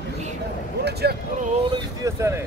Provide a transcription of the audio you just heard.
Bunu çek bunu, oğlu istiyor seni.